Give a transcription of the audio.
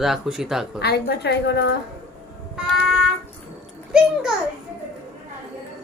যা খুশি তা করো। আরেকবার ট্রাই করো। Pringles.